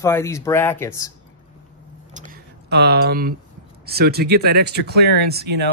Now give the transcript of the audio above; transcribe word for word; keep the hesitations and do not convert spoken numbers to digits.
These brackets. Um, so to get that extra clearance, you know,